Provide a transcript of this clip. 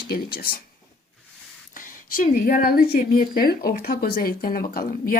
Geleceğiz. Şimdi yararlı cemiyetlerin ortak özelliklerine bakalım.